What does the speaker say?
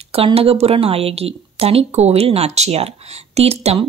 கண்ணகபுர நாயகி, தனிக்கோவில் நாச்சியார். தீர்த்தம்.